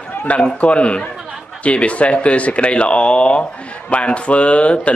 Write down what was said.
ដឹងគុណ ជាពិសេសគឺសេចក្តីល្អបានធ្វើទៅ។